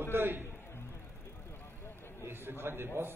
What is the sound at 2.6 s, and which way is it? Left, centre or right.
Speech, right.